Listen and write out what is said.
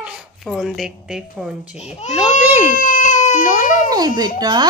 Phone देखते phone चाहिए। लो भी, लो ना, नहीं बेटा।